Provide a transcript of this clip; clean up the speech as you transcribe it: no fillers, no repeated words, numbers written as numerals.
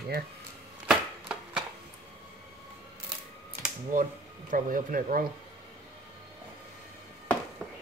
Yeah. Wood. Probably open it wrong.